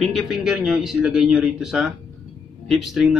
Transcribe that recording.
Pinky finger nyo is ilagay nyo rito sa fifth string.